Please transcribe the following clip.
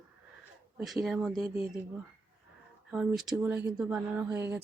ওই শিরার মধ্যেই দিয়ে দিব। আমার মিষ্টিগুলো কিন্তু বানানো হয়ে গেছে।